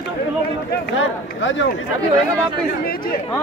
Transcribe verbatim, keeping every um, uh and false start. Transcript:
आ जाओ।